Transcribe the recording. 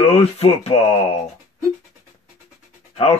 Knows football. How